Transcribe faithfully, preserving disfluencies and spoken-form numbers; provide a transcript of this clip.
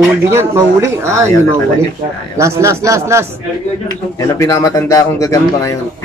Mahuli niyan, mahuli. Ah, hindi mahuli. Last, last, last, last. Yan ang pinakamatanda akong gagamba ngayon.